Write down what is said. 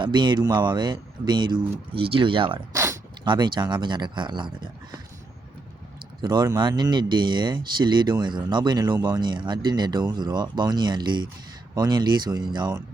အပင်ရတူမှာပါပဲ။အပင်ရတူရေးကြည့်လို့ရပါတယ်ငါးပင်ချငါးပင်ချတစ်ခါလာတယ်ဗျ။ဆိုတော့ဒီမှာ2 2 1ရယ်8 4 3ရယ်ဆိုတော့နောက်ပိတ်နှစ်လုံးပေါင်းခြင်းက1နဲ့3ဆိုတော့ပေါင်းခြင်းက4ပေါင်းခြင်း4ဆိုရင်ကြောင့်။